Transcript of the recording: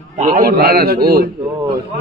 তাই ঘটনাটা শোন।